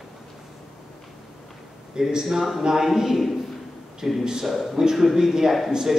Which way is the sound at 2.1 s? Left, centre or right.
Centre.